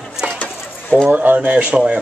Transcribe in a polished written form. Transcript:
For our national anthem.